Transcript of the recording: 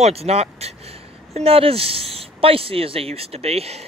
It's not as spicy as they used to be.